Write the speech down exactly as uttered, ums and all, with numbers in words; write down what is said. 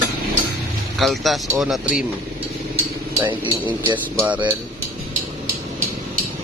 Kaltas o na trim. nineteen inches barrel.